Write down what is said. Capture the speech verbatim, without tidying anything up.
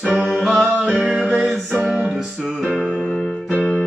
Aura eu raison de ceux.